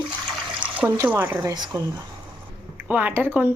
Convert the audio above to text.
కొంచెం వాటర్ వేసుకుందాం. వాటర్ కొంచెం.